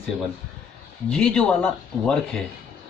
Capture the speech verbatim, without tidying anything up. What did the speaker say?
Seven. ये जो वाला वर्क है।